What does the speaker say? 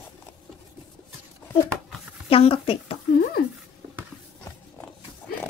오! 양각돼 있다.